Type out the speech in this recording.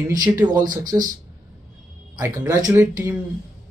Initiative all success. I congratulate Team.